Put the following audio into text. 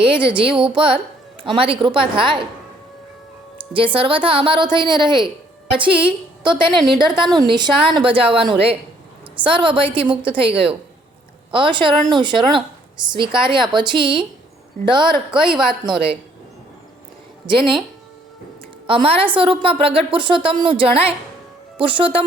એ જ જીવ ઉપર અમારી કૃપા થાય, જે સર્વથા અમારો થઈને રહે. પછી તો તેને નિડરતાનું નિશાન બજાવવાનું રહે. સર્વ ભયથી મુક્ત થઈ ગયો. અશરણનું શરણ સ્વીકાર્યા પછી ડર કઈ વાતનો રહે? જેને અમારા સ્વરૂપમાં પ્રગટ પુરુષોત્તમનું જણાય, પુરુષોત્તમ.